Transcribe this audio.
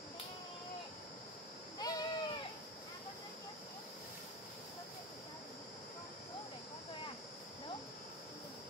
Để con rồi à? Đâu?